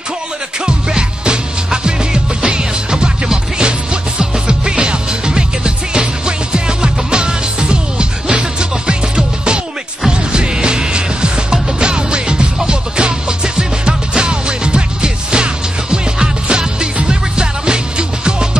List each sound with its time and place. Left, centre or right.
0.7 s music: right